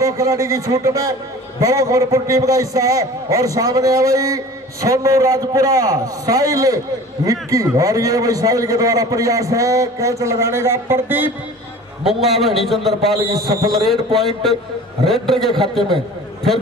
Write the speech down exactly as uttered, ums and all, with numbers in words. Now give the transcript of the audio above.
खिलाड़ी की छूट में बहु अकबरपुर टीम का हिस्सा है। और सामने है भाई सोनू राजपुरा, साहिल विक्की, और ये भाई साहिल के द्वारा प्रयास है कैच लगाने का। प्रदीप मुंगा भैणी चंद्रपाल की सफल red point raider के खाते में। फिर।